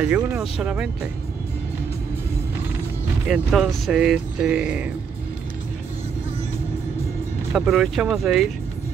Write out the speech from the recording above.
Desayuno solamente. Y entonces aprovechamos de ir.